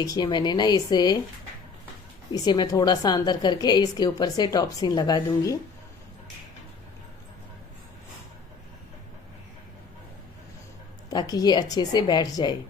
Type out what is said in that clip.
देखिए मैंने ना इसे मैं थोड़ा सा अंदर करके इसके ऊपर से टॉपसिन लगा दूंगी ताकि ये अच्छे से बैठ जाए।